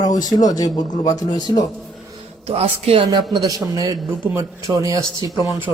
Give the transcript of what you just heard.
হয়েছিল, যে ভোটগুলো বাতিল হয়েছিল। তো আজকে আমি আপনাদের সামনে ডকুমেন্ট সহ নিয়ে আসছি, প্রমাণ সহ।